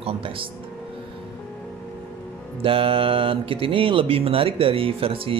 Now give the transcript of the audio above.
Contest. Dan kit ini lebih menarik dari versi